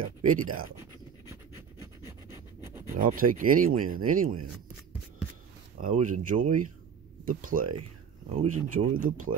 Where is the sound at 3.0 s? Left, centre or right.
Right.